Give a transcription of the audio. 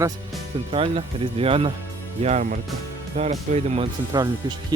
Зараз центральна різдвяна ярмарка. Зараз вийдемо на центральний пішохід.